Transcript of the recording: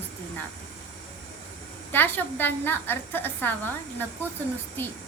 नुसती नाती. त्या शब्दांना अर्थ असावा, नकोच नुसती.